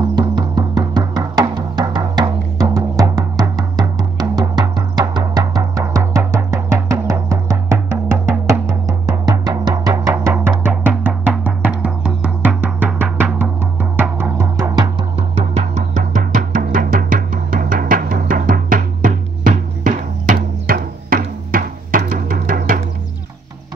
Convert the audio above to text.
(no speech)